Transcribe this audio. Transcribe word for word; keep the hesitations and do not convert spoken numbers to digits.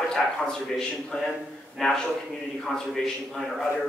Habitat Conservation Plan, Natural Community Conservation Plan, or other